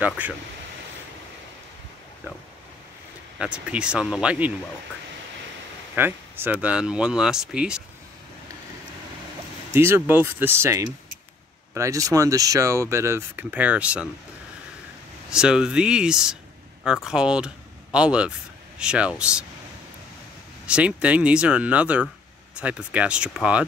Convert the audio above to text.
Production. So that's a piece on the lightning whelk. Okay, so then one last piece. These are both the same, but I just wanted to show a bit of comparison. So these are called olive shells. Same thing, these are another type of gastropod.